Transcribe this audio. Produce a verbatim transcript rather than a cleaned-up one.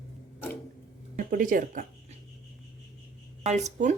പൊടി ചേർക്കാം. കാൽ സ്പൂൺ.